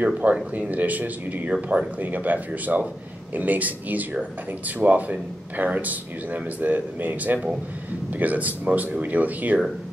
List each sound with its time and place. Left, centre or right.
0.0 s speech: right
1.5 s speech: right
2.0 s speech: right